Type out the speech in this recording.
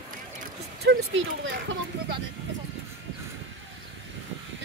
Just turn the speed all the way up. Come on, we're running. Come on.